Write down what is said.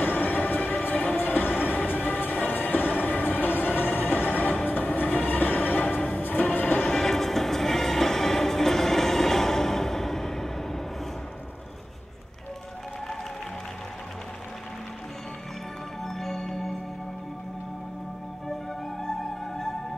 (no speech)